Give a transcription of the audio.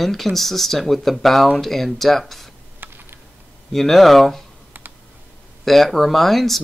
Inconsistent with the bound and depth. You know, that reminds